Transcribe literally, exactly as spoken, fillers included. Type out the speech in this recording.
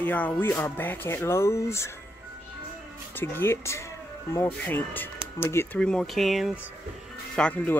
Y'all, we are back at Lowe's to get more paint. I'm gonna get three more cans so I can do